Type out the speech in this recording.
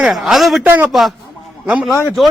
அதை விட்டாங்கப்பா. நாங்க.